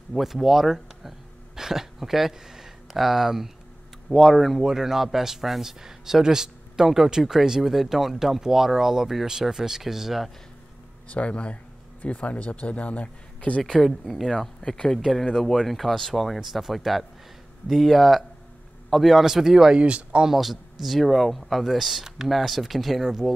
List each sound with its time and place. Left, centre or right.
0.1 s speech: centre
11.1 s a man's voice: left
13.6 s speech: centre
19.7 s speech: right
20.2 s speech: centre